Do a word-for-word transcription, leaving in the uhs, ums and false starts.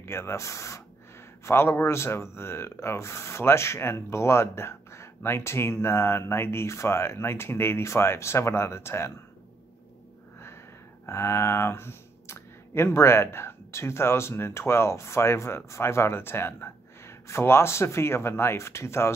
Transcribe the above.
The F- Followers of the of Flesh and Blood, nineteen ninety-five, nineteen eighty-five, seven out of ten. Um, Inbred, two thousand twelve, five, five out of ten. Philosophy of a Knife, two thousand.